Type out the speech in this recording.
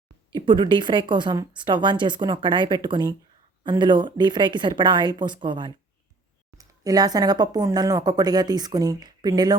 ఇప్పుడు deep fry కోసం stove on చేసుకుని ఒక కడాయి పెట్టుకుని అందులో డీప్ ఫ్రైకి సరిపడా ఆయిల్ పోసుకోవాలి. ఇలా శనగపప్పు ఉండలను ఒక్కొక్కటిగా తీసుకుని పిండిలో.